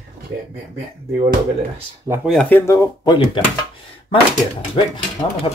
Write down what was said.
Bien, bien, bien. Digo lo que las voy haciendo, voy limpiando. Más piezas, venga, vamos a